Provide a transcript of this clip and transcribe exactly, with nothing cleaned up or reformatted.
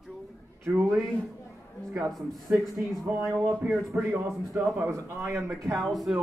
Julie. He's got some sixties vinyl up here. It's pretty awesome stuff. I was eyeing the Cowsill.